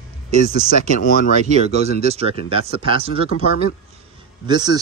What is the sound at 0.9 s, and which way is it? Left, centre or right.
Speech, left.